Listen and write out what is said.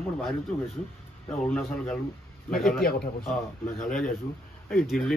অসমৰ বাহিৰতো গৈছোঁ, অৰুণাচল গ'লোঁ। এতিয়া কথা কৈছোঁ। অঁ, মেঘালয় গৈছোঁ, এই দিল্লী।